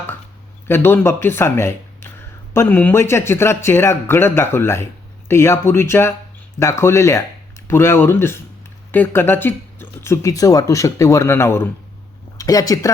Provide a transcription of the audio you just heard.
या दोन बाबतीत साम्य आहे. पण मुंबईच्या चित्रात चेहरा गडद दाखवलेला आहे. ते यापूर्वीच्या दाखवलेल्या पुराव्यावरून ते कदाचित चुकीचं वाटू शकते वर्णनावरून. या चित्रात.